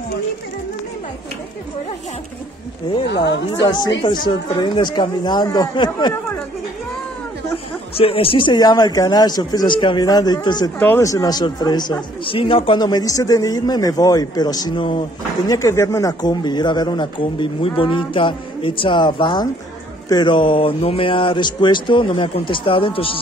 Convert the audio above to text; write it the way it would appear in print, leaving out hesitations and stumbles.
Sí, pero no me imaginé que fuera la vida. La vida siempre sorprendes caminando. Luego, luego lo dije. Sí, así se llama el canal, Sorpresas Caminando, entonces todo es una sorpresa. Sí, no, cuando me dice de irme, me voy, pero si no, tenía que verme una combi, ir a ver una combi muy bonita, hecha van, pero no me ha respuesto, no me ha contestado, entonces.